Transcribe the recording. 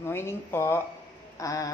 Morning po.